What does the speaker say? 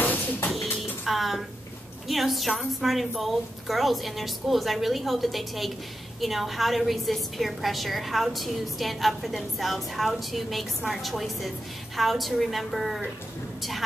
To be, you know, strong, smart, and bold girls in their schools. I really hope that they take, you know, how to resist peer pressure, how to stand up for themselves, how to make smart choices, how to remember to have